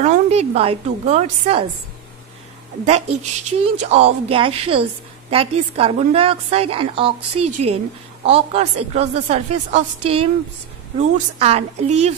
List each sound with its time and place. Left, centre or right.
0.0 s a woman's voice: right
2.9 s a woman's voice: right